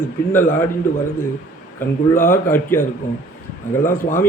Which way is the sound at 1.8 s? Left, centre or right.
Left.